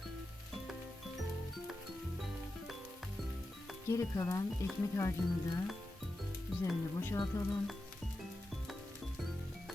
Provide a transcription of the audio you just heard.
Geri kalan ekmek harcını da üzerine boşaltalım.